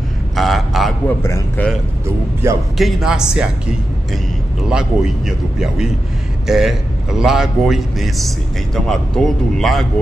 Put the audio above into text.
A Água Branca do Piauí. Quem nasce aqui em Lagoinha do Piauí é lagoinense. Então, a todo